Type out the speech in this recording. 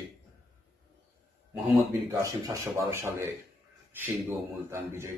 মোহাম্মদ বিন কাসিম 712 সালে সিন্ধু ও মুলতান বিজয়।